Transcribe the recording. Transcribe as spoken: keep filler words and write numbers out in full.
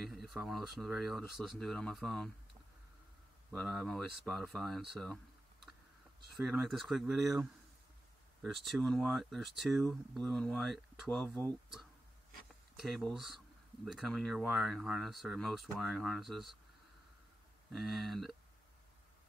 If I want to listen to the radio, I'll just listen to it on my phone. But I'm always Spotifying, so just figured to make this quick video. There's two and white. There's two blue and white twelve volt cables that come in your wiring harness, or most wiring harnesses, and